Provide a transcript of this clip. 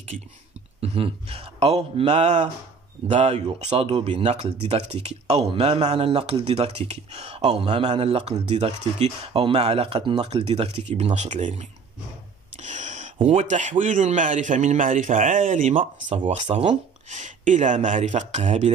أو ماذا يقصد بالنقل الديداكتيكي، أو ما معنى النقل الديداكتيكي، أو ما معنى النقل الديداكتيكي، أو ما علاقة النقل الديداكتيكي بالنشاط العلمي. هو تحويل المعرفة من معرفة عالمة savoir savant إلى معرفة قابلة.